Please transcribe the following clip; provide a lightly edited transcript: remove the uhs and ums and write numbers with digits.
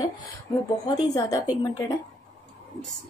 वो बहुत ही ज़्यादा पिगमेंटेड है।